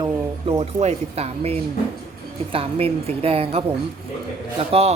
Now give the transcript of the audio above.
โลถ้วย 13 มิล 13 มิลสีแดงครับผม แล้วก็